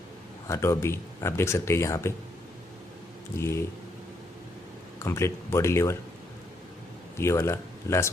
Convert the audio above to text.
हाँ, तो अभी आप देख सकते हैं यहाँ पे ये complete body lever, ये वाला लास्ट।